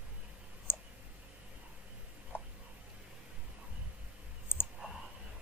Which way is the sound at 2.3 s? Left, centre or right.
Left.